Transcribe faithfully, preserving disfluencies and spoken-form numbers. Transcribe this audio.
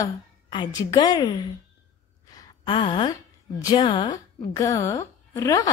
अजगर। अ ज ग र।